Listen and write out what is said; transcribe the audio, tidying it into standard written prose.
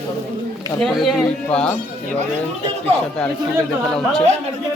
তারপরে দুই পা এভাবে একটির সাথে আরেকটি বেঁধে ফেলা হচ্ছে।